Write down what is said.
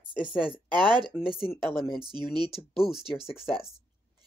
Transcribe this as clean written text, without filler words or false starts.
It says, add missing elements you need to boost your success.